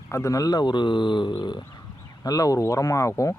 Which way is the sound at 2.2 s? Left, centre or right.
Left.